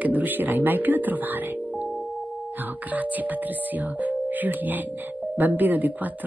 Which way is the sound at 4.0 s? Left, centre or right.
Right.